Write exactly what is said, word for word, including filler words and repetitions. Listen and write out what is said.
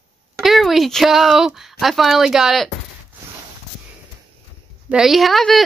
Here we go. I finally got it. There you have it.